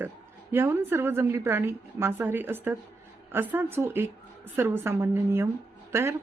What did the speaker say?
यावरून सर्व जंगली प्राणी मांसाहारी असतात असा जो एक सर्वसामान्य नियम तयार.